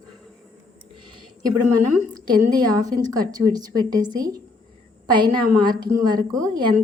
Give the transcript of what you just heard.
ఇప్పుడు మనం కింద హాఫ్ ఇంచ్ ఖర్చు విడిచిపెట్టేసి పైన మార్కింగ్ వరకు ఎంత.